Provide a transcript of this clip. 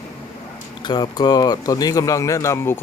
ครับก็ตอนนี้กำลังแนะนำบุค